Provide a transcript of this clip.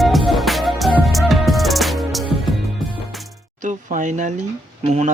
তো ফাইনালি মোহনা।